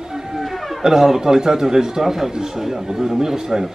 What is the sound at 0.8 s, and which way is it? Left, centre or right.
Speech, centre.